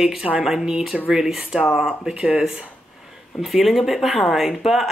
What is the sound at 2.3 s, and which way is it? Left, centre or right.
Speech, right.